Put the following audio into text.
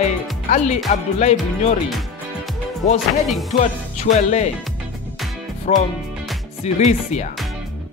Ali Abdullahi Bunyori was heading toward Chwele from Sirisia.